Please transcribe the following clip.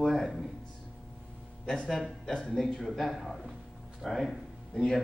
Fuad means. That's the nature of that heart, right? Then you have